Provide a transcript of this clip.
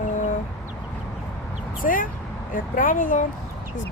Це, як правило,